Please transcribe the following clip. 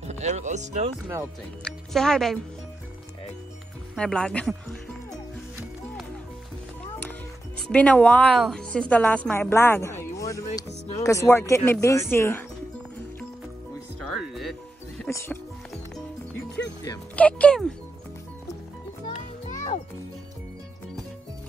The snow's melting. Say hi, babe. Hey. My vlog. It's been a while since the last my vlog. Yeah, you wanted to make a snowman. Because work get me busy. We started it. You kicked him. Kick him.